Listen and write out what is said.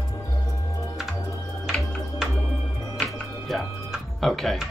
Yeah. Okay.